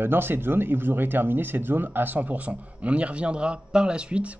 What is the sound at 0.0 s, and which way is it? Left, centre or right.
Speech, right.